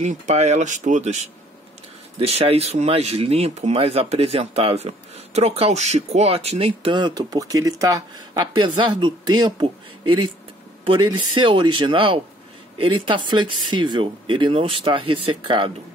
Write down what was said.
Limpar elas todas. Deixar isso mais limpo, mais apresentável. Trocar o chicote, nem tanto, porque ele tá, apesar do tempo, ele, por ele ser original, ele tá flexível, ele não está ressecado.